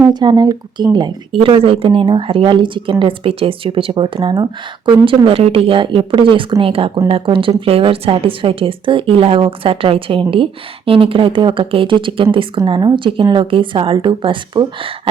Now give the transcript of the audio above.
My channel cooking life. ఈరోజు అయితే నేను హరియాలీ చికెన్ రెసిపీ చేసి చూపించబోతున్నాను. కొంచెం వెరైటీగా ఎప్పుడు చేసుకునే కాకుండా కొంచెం ఫ్లేవర్ సాటిస్ఫై చేస్తూ ఇలాగ ఒకసారి ట్రై చేయండి. నేను ఇక్కడైతే 1 కేజీ చికెన్ తీసుకున్నాను. చికెన్లోకి సాల్ట్, పసుపు,